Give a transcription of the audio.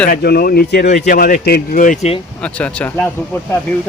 জন্য নিচে রয়েছে আমাদের টেন্ট রয়েছে। আচ্ছা আচ্ছা। প্লাস উপরটা ভিউটা।